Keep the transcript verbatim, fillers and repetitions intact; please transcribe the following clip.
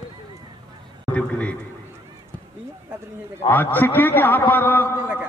Team के लिए। अच्छी किक यहाँ पर।